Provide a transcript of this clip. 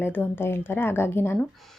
ಒಳ್ಳೆಯದು ಅಂತ ಹೇಳ್ತಾರೆ. ಹಾಗಾಗಿ ನಾನು.